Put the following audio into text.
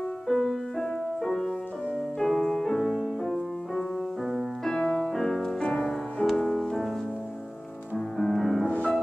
(no speech)